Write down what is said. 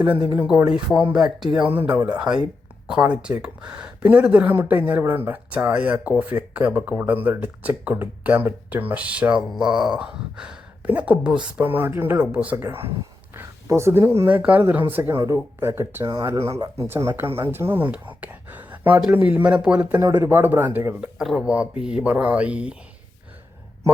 എന്തെങ്കിലും coliform bacteria ഒന്നും ഉണ്ടാവില്ല, ഹൈ ക്വാളിറ്റി ആയിരിക്കും. പിന്നെ ഒരു ദിർഹം ഇട്ട് കഴിഞ്ഞാൽ ഇവിടെ ഉണ്ട് ചായ, കോഫിയൊക്കെ നമുക്ക് ഇവിടെ നിന്ന് അടിച്ച് കുടിക്കാൻ പറ്റും. മാഷാ അല്ലാ. പിന്നെ കുബൂസ്, ഇപ്പം നമ്മുടെ നാട്ടിലുണ്ടല്ലോ കുബൂസൊക്കെ. കുബൂസ് ഇതിന് 1.25 ദിർഹംസൊക്കെയാണ് ഒരു പാക്കറ്റ്. നാലെണ്ണം അഞ്ചെണ്ണൊക്കെ ഉണ്ട്, അഞ്ചെണ്ണം ഉണ്ട്. ഓക്കെ, നാട്ടിൽ മിൽമനെ പോലെ തന്നെ ഇവിടെ ഒരുപാട് ബ്രാൻഡുകളുണ്ട്. റവാബി, ബറായി.